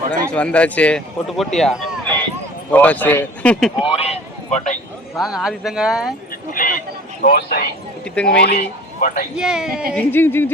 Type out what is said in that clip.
Friends வந்தாச்சு. போட்டு போட்டியா? போட்டாச்சு. வாங்க ஆதித்தங்க, குட்டி தங்க மயிலி. ஜிங் ஜிங் ஜிங்.